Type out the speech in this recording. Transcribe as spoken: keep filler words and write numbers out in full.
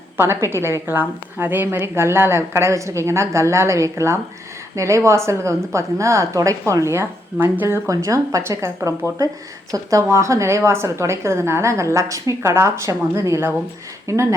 பணப்பெட்டியில் வைக்கலாம். அதேமாதிரி கல்லால் கடை வச்சுருக்கீங்கன்னா கல்லால் வைக்கலாம். நிலைவாசலுக்கு வந்து பார்த்திங்கன்னா துடைப்போம் இல்லையா, மஞ்சள் கொஞ்சம் பச்சை கற்பூரம் போட்டு சுத்தமாக நிலைவாசலை துடைக்கிறதுனால அங்கே லக்ஷ்மி கடாட்சம் வந்து நிலவும். இன்னும்.